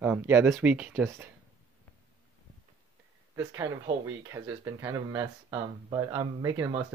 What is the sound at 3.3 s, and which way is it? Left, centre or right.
Speech, centre.